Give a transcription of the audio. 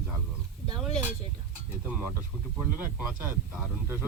ঝাল গরম। দারুণ লেগেছে এটা। এই তো মটরশুঁটি পড়লে না কাঁচা দারুণটা।